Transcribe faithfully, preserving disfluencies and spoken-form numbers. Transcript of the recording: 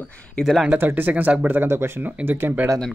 ಇದೆಲ್ಲ under thirty seconds ಆಗಿಬಿಡ್ತಕ್ಕಂಥ question, ಇದಕ್ಕೇನು ಬೇಡ.